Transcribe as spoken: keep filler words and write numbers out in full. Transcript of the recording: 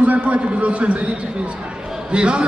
Захвате без оценки. Действие.